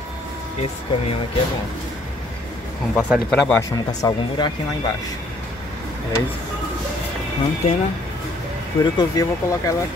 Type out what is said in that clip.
Esse caminhão aqui é bom. Vamos passar ali para baixo, vamos caçar algum buraquinho lá embaixo. É isso. Antena. Por que eu vi, eu vou colocar ela aqui.